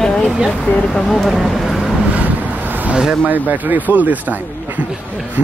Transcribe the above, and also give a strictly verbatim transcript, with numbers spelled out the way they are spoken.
I have my battery full this time.